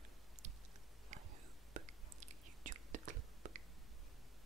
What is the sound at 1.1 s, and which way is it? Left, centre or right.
Whispering, right.